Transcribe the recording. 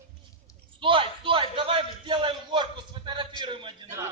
Стой, стой, давай сделаем горку, сфотографируем один раз.